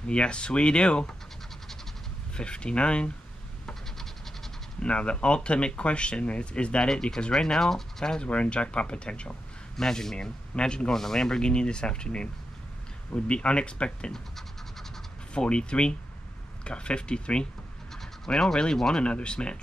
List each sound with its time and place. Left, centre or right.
0.0 s speech: left
2.3 s speech: left
4.8 s speech: left
6.9 s speech: left
8.3 s speech: left
9.8 s speech: centre
10.5 s speech: left
10.9 s speech: centre; by 14.1 s left
14.1 s scratch: centre
15.3 s speech: left
18.2 s speech: centre
18.9 s speech: left